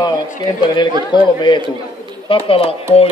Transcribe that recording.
Kentällä 43 Eetu Takala pois.